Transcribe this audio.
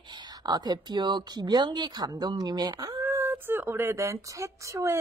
대표 김영기 감독님의 아주 오래된 최초의